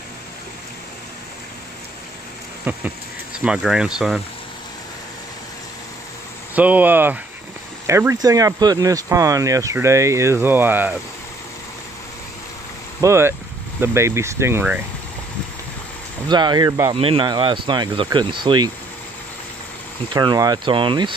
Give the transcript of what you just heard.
It's my grandson. So, everything I put in this pond yesterday is alive. But the baby stingray. I was out here about midnight last night because I couldn't sleep. And turned the lights on. These